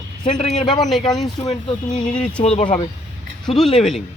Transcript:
সেন্টারিংয়ের ব্যাপার নেই, কারণ ইনস্ট্রুমেন্ট তো তুমি নিজের ইচ্ছে মতো বসাবে, শুধু লেভেলিং।